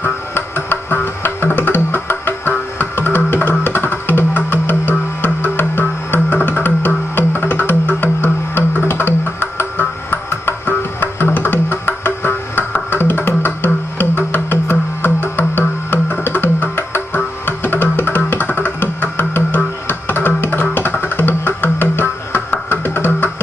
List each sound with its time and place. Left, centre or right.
0.0 s music: left
2.5 s tabla: left
3.6 s music: left